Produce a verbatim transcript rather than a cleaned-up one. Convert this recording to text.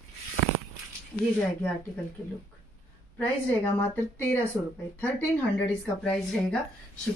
ये जाएगी आर्टिकल के लुक। प्राइस रहेगा मात्र तेरह सौ रुपये, थर्टीन हंड्रेड इसका प्राइस रहेगा।